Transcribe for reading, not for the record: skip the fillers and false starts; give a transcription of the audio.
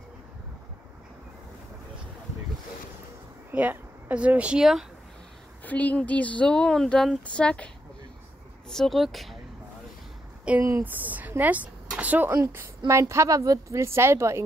Ja, also hier fliegen die so und dann zack zurück ins Nest. So, und mein Papa will selber.